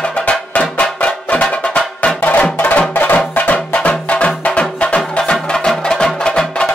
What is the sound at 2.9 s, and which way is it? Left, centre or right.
Music, left.